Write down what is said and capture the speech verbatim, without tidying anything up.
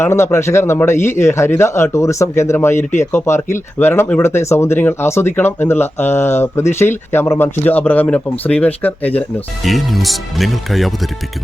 കാണുന്ന പ്രേക്ഷകർ നമ്മുടെ ഈ ഏ, ഹരിത ആ, ടൂറിസം കേന്ദ്രമായ ഇരിട്ടി എക്കോ പാർക്കിൽ വരണം, ഇവിടുത്തെ സൗന്ദര്യങ്ങൾ ആസ്വദിക്കണം എന്നുള്ള ആ, പ്രതീക്ഷയിൽ cameraman Shijo അബ്രഹാമിനൊപ്പം Sreeveshkar, agent news. ഈ ന്യൂസ് നിങ്ങൾക്കായി അവതരിപ്പിക്കുന്നു.